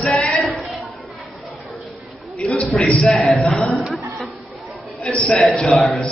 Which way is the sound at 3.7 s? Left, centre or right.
Centre.